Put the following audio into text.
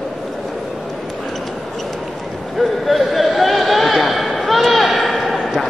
Down.